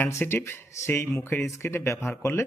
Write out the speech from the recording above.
Sensitive সেই মুখের স্কিনে ব্যবহার করলে।